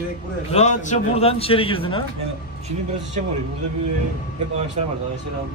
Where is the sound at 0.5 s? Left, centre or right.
Left.